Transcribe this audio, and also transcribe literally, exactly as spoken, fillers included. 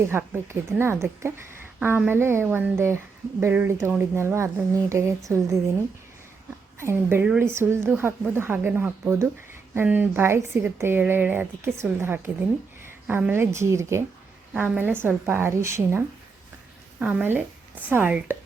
ಹಾಕಬೇಕು ಇದನ್ನು ಅದಕ್ಕೆ. ಆಮೇಲೆ ಒಂದು ಬೆಳ್ಳುಳ್ಳಿ ತೊಗೊಂಡಿದ್ನಲ್ವ, ಅದು ನೀಟಾಗಿ ಸುಲಿದಿದ್ದೀನಿ. ಬೆಳ್ಳುಳ್ಳಿ ಸುಲಿದು ಹಾಕ್ಬೋದು, ಹಾಗೇನೂ ಹಾಕ್ಬೋದು. ನನ್ನ ಬಾಯಿಗೆ ಸಿಗುತ್ತೆ ಎಳೆ ಎಳೆ, ಅದಕ್ಕೆ ಸುಲಿದು ಹಾಕಿದ್ದೀನಿ. ಆಮೇಲೆ ಜೀರಿಗೆ, ಆಮೇಲೆ ಸ್ವಲ್ಪ ಅರಿಶಿನ, ಆಮೇಲೆ ಸಾಲ್ಟ್.